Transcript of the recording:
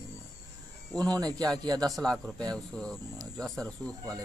उन्होंने क्या किया, 10 लाख रुपए उस जो असर रसूख वाले।